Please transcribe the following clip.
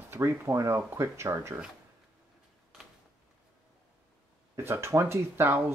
3.0 Quick Charger. It's a 20,000